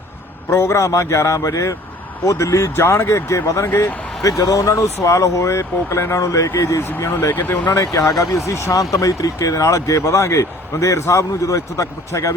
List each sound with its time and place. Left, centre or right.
0.5 s speech: left
4.2 s speech: left
7.8 s speech: left
8.2 s speech: left